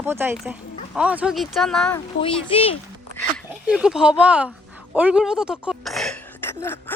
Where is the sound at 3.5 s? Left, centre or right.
Centre.